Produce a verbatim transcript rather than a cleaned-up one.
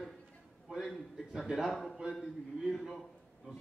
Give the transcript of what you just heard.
Pueden exagerarlo, pueden disminuirlo.